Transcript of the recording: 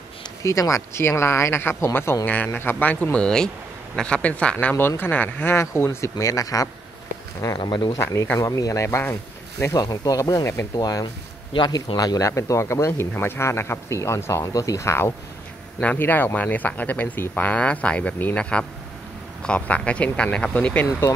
ที่จังหวัดเชียงรายนะครับ ผมมาส่งงานนะครับ บ้านคุณเหมยนะครับ เป็นสระน้ำล้นขนาด5คูณ10 เมตรนะครับ เรามาดูสระนี้กันว่ามีอะไรบ้าง ในส่วนของตัวกระเบื้องเนี่ยเป็นตัวยอดฮิตของเราอยู่แล้ว เป็นตัวกระเบื้องหินธรรมชาตินะครับ สีอ่อน2ตัวสีขาว น้ำที่ได้ออกมาในสระก็จะเป็นสีฟ้าใสแบบนี้นะครับ ขอบสระก็เช่นกันนะครับ ตัวนี้เป็นตัว